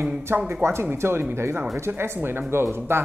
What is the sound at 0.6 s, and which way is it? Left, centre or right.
Speech, right.